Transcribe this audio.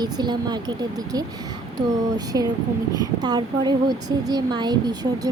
গিয়েছিলাম মার্কেটের দিকে, তো সেরকমই। তারপরে হচ্ছে যে মায়ের বিসর্জন।